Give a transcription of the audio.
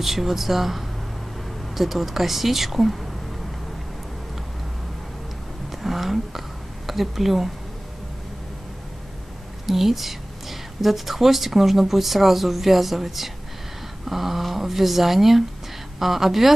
Вот за вот эту вот косичку. Так, креплю нить. Вот этот хвостик нужно будет сразу ввязывать в вязание.